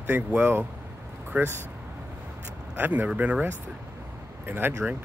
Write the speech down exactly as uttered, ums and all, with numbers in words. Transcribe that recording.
Think, well, Chris, I've never been arrested and I drink.